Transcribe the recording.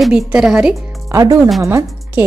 බිත්තර හරි අඩු වුණාම.